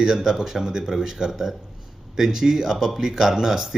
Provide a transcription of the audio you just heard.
जनता पक्षामध्ये प्रवेश करतायत. त्यांची आपापली कारणं असतील.